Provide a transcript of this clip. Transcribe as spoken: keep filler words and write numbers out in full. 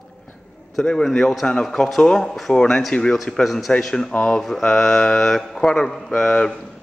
Today we're in the old town of Kotor for an N T Realty presentation of uh, quite a uh,